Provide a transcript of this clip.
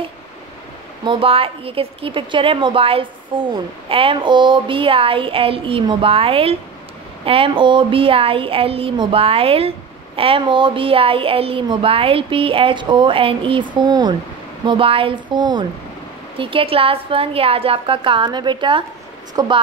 Mobile, ये किसकी picture है? Mobile phone, MOBILE mobile, MOBILE mobile, MOBILE mobile, PHONE phone, mobile phone. ठीक है क्लास 1, ये आज आपका काम है बेटा, इसको।